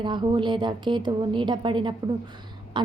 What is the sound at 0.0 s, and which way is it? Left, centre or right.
A woman's voice, centre.